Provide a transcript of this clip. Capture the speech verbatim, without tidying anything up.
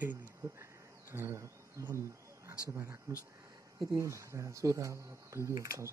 त्यही नै हो, मन हाँसोमा राख्नुहोस्। यति नै भन्न चाहन्छु र अब भिडियो।